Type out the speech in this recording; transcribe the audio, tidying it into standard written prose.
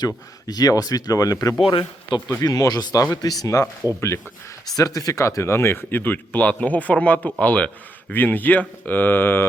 Є освітлювальні прибори, тобто він може ставитись на облік. Сертифікати на них ідуть платного формату, але він є.